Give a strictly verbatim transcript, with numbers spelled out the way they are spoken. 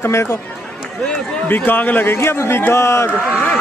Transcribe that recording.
मेरे को बिग आग लगेगी अब, बिग आग।